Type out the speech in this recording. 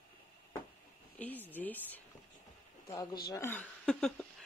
И здесь также.